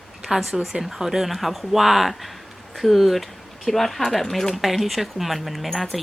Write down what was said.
Translucent Powder นะคะ เพราะว่า คือคิดว่าถ้าแบบไม่ลงแป้งที่ช่วยคุมมันไม่น่าจะ